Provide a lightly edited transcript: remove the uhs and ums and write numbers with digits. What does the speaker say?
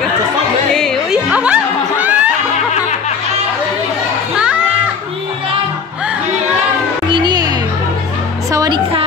Apa? Gini. Sawadika.